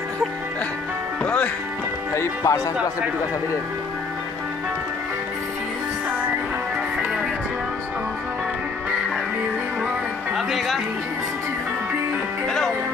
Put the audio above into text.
Oi. Ei, parsa, parsa video kasa de. Hello.